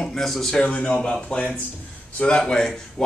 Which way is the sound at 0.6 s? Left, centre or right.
Left.